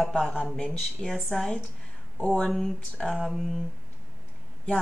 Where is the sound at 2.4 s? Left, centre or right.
Centre.